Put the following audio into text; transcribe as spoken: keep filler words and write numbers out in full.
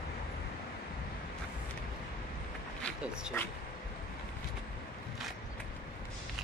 I to odcięli.